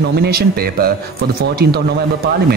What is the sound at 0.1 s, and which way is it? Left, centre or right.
Speech, right.